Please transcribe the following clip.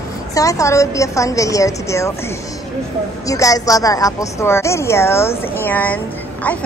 So I thought it would be a fun video to do. You guys love our Apple Store videos and iPhone.